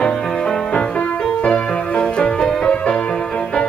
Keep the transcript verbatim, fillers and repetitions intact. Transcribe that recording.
(no speech)